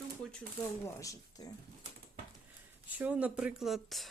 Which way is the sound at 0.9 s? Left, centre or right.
Centre.